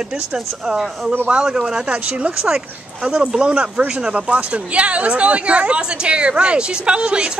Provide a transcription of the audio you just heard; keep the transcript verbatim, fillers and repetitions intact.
Distance uh, a little while ago, and I thought she looks like a little blown-up version of a Boston. Yeah, I was calling her right? a Boston Terrier Right. pit. She's probably, it's